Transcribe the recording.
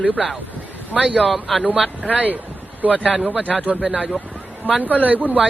หรือเปล่า ไม่ยอมอนุมัติให้ตัวแทนของประชาชนเป็นนายก มันก็เลยวุ่นวาย